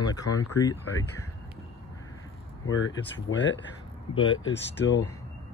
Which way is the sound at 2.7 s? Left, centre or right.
Left.